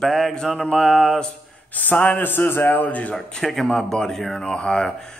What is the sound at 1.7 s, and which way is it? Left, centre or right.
Speech, left.